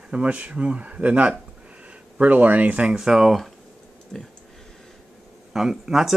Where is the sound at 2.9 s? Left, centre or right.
Centre.